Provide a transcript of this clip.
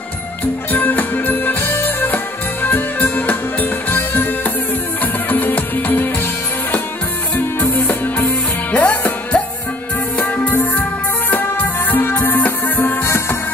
เฮ้เฮ้